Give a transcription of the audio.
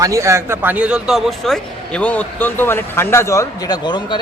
একটা পানীয় জল তো অবশ্যই, এবং অত্যন্ত মানে ঠান্ডা জল, যেটা গরমকালে।